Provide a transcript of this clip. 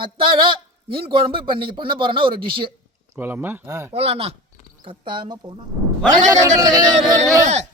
கத்தாழை மீன் குழம்பு இப்போ இன்னைக்கு பண்ண போறேன்னா ஒரு டிஷ்ஷு. போலாமா? போகலாண்ணா, கத்தாம போனோம்.